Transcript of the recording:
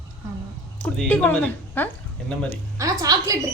ஆமாம், குட்டி குழந்தை. என்ன மாதிரி? ஆனா சாக்லேட்.